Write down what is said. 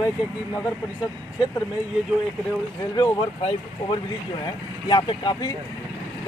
है कि नगर परिषद क्षेत्र में ये जो एक रेलवे ओवरब्रिज जो है यहाँ पे काफ़ी।